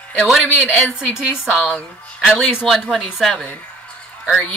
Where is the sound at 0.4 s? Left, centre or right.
Left.